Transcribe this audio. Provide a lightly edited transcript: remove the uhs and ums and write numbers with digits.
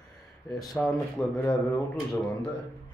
Sağanakla beraber olduğu zaman da.